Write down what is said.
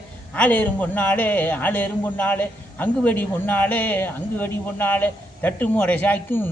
ஆளேறும் பொன்னாலே ஆளேறும் பொன்னாலே அங்கு வெடி பொன்னாலே அங்கு வெடி பொன்னாலே தட்டு முறை சாய்க்கும்.